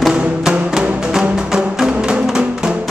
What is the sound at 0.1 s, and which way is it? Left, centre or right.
Music, centre.